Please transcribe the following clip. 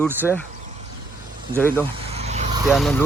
દૂર છે, જોઈ લો ત્યાંનું.